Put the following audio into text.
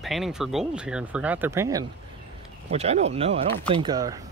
Panning for gold here and forgot their pan, which I don't know. I don't think